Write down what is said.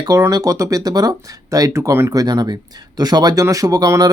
ব্যাকরণে কত পেতে পারো তা একটু কমেন্ট করে জানাবে। তো সবার জন্য শুভকামনা।